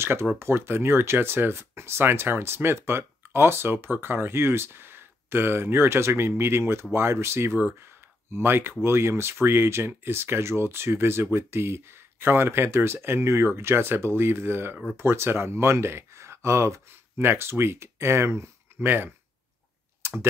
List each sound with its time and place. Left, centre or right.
0.0 s speech: right
17.3 s speech: right